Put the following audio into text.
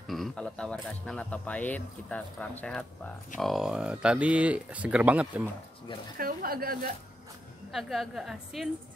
Kalau tawar kasinan atau pahit kita kurang sehat, Pak. Oh, tadi seger banget emang. Seger. Kalau agak-agak asin.